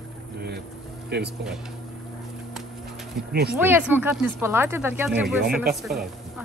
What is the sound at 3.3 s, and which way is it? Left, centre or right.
Speech, right.